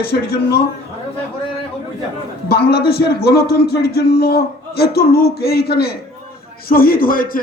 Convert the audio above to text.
দেশের জন্য, বাংলাদেশের গণতন্ত্রের জন্য এত লোক এইখানে শহীদ হয়েছে।